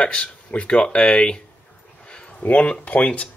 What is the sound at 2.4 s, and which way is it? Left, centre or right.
Speech, left.